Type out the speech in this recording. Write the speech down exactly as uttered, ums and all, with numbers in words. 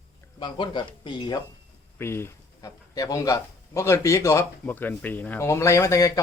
บางคนก็ปีครับ ปี ครับ แต่ผมก็บ่เกินปีอีกตัวครับ บ่เกินปีนะครับ ของผมไล่มาตั้งแต่